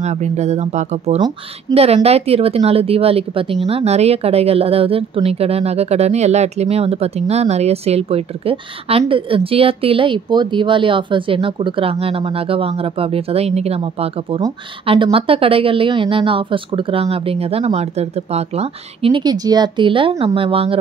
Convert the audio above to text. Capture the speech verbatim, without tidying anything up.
அப்படின்றது தான் பார்க்க போகிறோம். இந்த ரெண்டாயிரத்தி இருபத்தி நாலு தீபாவளிக்கு பார்த்திங்கன்னா நிறைய கடைகள், அதாவது துணிக்கடை, நகைக்கடைன்னு எல்லா இடத்துலையுமே வந்து பார்த்திங்கன்னா நிறைய சேல் போயிட்டுருக்கு. அண்டு ஜிஆர்டியில் இப்போது தீபாவளி ஆஃபர்ஸ் என்ன கொடுக்குறாங்க நம்ம நகை வாங்குறப்ப அப்படின்றத இன்றைக்கி நம்ம பார்க்க போகிறோம். அண்டு மற்ற கடைகள்லையும் என்னென்ன ஆஃபர்ஸ் கொடுக்குறாங்க அப்படிங்கிறத நம்ம அடுத்தடுத்து பார்க்கலாம். இன்றைக்கி ஜிஆர்டியில் நம்ம வாங்குற